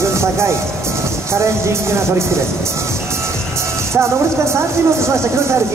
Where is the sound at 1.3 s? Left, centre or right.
Right.